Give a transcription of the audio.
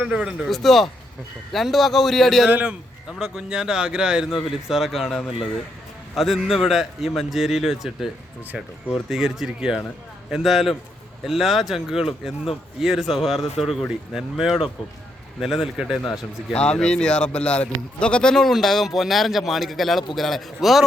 പുസ്തകോ രണ്ട് വാക്ക ഉരിയാടിയാലും. എന്തായാലും നമ്മുടെ കുഞ്ഞാന്റെ ആഗ്രഹമായിരുന്നു ഫിലിപ്പ് സാറെ കാണുക എന്നുള്ളത്. അത് ഇന്നിവിടെ ഈ മഞ്ചേരിയിൽ വെച്ചിട്ട് തീർച്ചയായിട്ടും പൂർത്തീകരിച്ചിരിക്കുകയാണ്. എന്തായാലും എല്ലാ ചങ്കുകളും എന്നും ഈ ഒരു സൗഹാർദ്ദത്തോടു കൂടി നന്മയോടൊപ്പം നിലനിൽക്കട്ടെ എന്ന് ആശംസിക്കുകയാണ്. ആമീൻ യാ റബ്ബൽ ആലമീൻ. ഇതൊക്കെ തന്നെ ഉണ്ടാകും പൊന്നാരഞ്ച മാണിക്കക്കല്ലാളെ പുകലാളെ വേറെ.